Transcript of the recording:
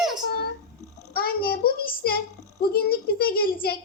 Anne bu Vişne. Bugünlük bize gelecek.